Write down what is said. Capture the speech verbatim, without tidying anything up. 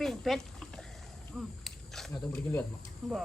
ปิ้งเป็ด เราต้องไปกินเลือดมั้ บ่